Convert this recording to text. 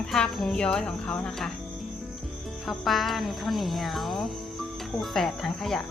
ท่าพุงย้อยของเขานะคะ ข้าวปั้นข้าวเหนียว คู่แฝดถังขยะ